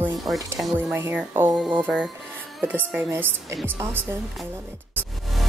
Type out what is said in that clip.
Or detangling my hair all over with the spray mist, and it's awesome. I love it.